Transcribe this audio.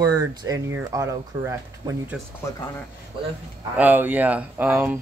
Words in your autocorrect when you just click on it. What if Oh, yeah.